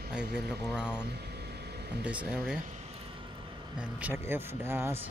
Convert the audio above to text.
I will look around on this area and check if there's